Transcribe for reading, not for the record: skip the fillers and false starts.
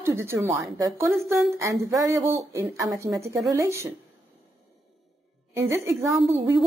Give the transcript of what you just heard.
To determine the constant and variable in a mathematical relation. In this example, we